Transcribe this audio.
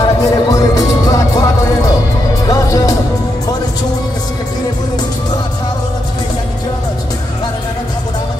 사람들의 불을 비춰봐. 과거에 너 현재의 너 머리 좋으니까 생각들의 불을 비춰봐. 타오르는 태양이 변하지 나는 나는 타고 남은.